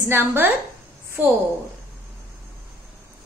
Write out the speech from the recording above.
Number 4.